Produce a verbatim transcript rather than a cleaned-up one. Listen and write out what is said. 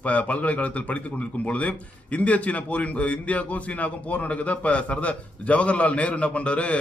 பல்கலைக்கழகத்தில் படித்துக் கொண்டிருக்கும் பொழுது இந்திய சீன போரின் இந்தியாவுக்கும் சீனாவுக்கும் போர் நடக்குது. அப்ப சர்தார் ஜவஹர்லால் நேரு என்ன பண்றாரு?